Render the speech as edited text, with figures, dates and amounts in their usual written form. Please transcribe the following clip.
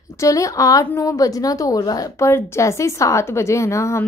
चले 8-9 बजना तो और बात, पर जैसे ही 7 बजे है ना, हम।